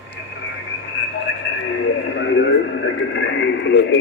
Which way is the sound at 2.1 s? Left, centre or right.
Left.